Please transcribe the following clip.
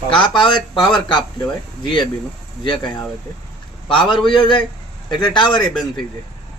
કાપ આવે, પાવર કાપ કહેવાય જીએબી નું, જે કાંઈ આવે તે. પાવર વયો જાય એટલે ટાવર એ બંધ થઈ જાય.